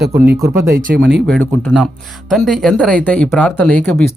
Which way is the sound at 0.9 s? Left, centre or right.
Right.